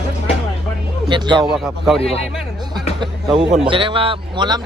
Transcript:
เพชร เก่าบ่ครับ เก่าดีบ่ครับ เก่าผู้คนบ่ แสดงว่าหมอลำ